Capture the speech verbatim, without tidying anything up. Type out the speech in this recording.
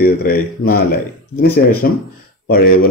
എത്രയായി? നാലായി. ഇതിന് ശേഷം പഴയ പോലെ.